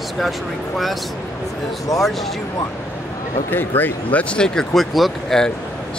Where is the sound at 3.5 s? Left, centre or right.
Left.